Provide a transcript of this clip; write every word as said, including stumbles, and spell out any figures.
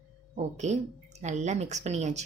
Okay, நல்லா mix பண்ணியாச்சு.